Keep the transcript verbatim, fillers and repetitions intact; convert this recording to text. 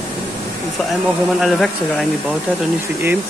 Und vor allem auch, wenn man alle Werkzeuge eingebaut hat und nicht wie eben.